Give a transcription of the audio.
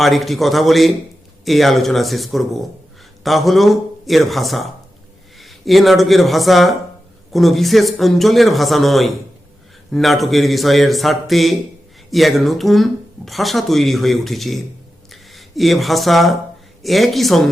আর একটি কথা বলে এই আলোচনা শেষ করব, তা হলো এর ভাষা। এ নাটকের ভাষা কোনো বিশেষ অঞ্চলের ভাষা নয়। নাটকের বিষয়ের স্বার্থে এক নতুন ভাষা তৈরি হয়ে উঠেছে। এ ভাষা একই সঙ্গে।